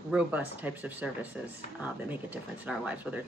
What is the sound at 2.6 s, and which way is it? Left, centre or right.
Speech, centre.